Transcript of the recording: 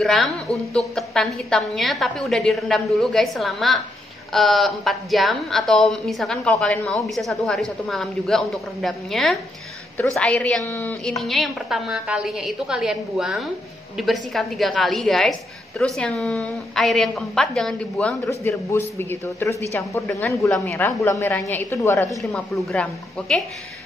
Gram untuk ketan hitamnya, tapi udah direndam dulu guys selama 4 jam, atau misalkan kalau kalian mau bisa satu hari satu malam juga untuk rendamnya. Terus air yang ininya yang pertama kalinya itu kalian buang, dibersihkan 3 kali guys. Terus yang air yang keempat jangan dibuang, terus direbus begitu. Terus dicampur dengan gula merah, gula merahnya itu 250 gram. Oke.